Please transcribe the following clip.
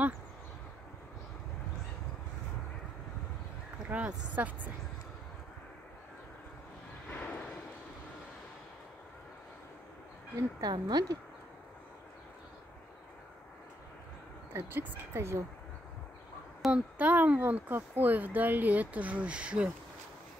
Красавцы. Винтоногий. Таджикский козел. Вон там, вон какой вдали, это же еще.